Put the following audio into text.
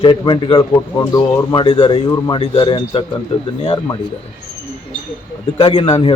ಸ್ಟೇಟ್ಮೆಂಟ್ಗಳು ಕೊಟ್ಕೊಂಡು ಅವ್ರು ಮಾಡಿದ್ದಾರೆ, ಇವ್ರು ಮಾಡಿದ್ದಾರೆ ಅಂತಕ್ಕಂಥದ್ದನ್ನು ಯಾರು ಮಾಡಿದ್ದಾರೆ? ಅದಕ್ಕಾಗಿ ನಾನು.